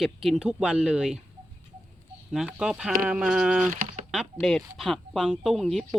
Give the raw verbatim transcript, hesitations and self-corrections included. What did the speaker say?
ก็บกินทุกวันเลย นะก็พามา อัปเดตผักกวางตุ้งญี่ปุ่น